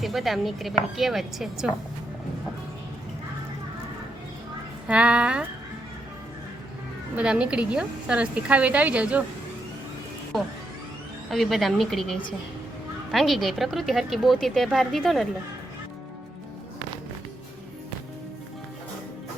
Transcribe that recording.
તે બદામ નીકળે, બધી કહેવત છે જો. હા, બદામ નીકળી ગયો સરસથી. ખાવી તો આવી જાવ. જો, આવી બદામ નીકળી ગઈ છે, ભાંગી ગઈ. પ્રકૃતિ હરકી બહુથી તે ભાર દીધો ને એટલે.